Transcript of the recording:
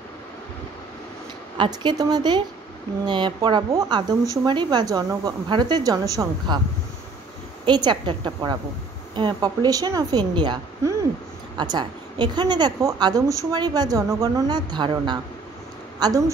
আজকে তোমাদের পড়াবো আদমশুমারি বা ভারতের জনসংখ্যা, এই চ্যাপ্টারটা পড়াবো, পপুলেশন অফ ইন্ডিয়া। আচ্ছা, এখানে দেখো আদমশুমারি বা জনগণনার ধারণা।